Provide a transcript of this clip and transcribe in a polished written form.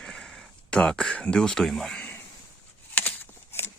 Так, дегустуємо.